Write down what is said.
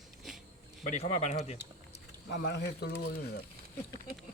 บัดนี้เข้ามาบ้านเฮาติ มามันเฮ็ดตัวรู้อยู่นี่แหละ